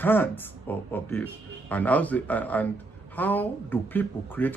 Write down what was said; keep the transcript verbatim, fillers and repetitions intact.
Of, of this, and how, the, and how do people create